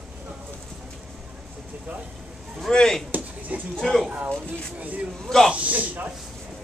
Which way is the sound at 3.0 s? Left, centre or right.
Right.